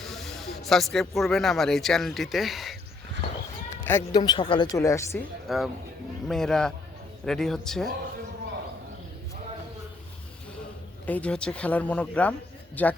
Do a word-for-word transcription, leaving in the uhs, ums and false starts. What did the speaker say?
Subscribe করবেন আমার এই চ্যানেলটিতে। একদম সকালে চলে আসছি, মেয়েরা রেডি হচ্ছে। এই যে হচ্ছে খেলার মনোগ্রাম।